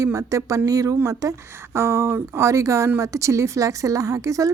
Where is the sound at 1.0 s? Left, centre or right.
Right.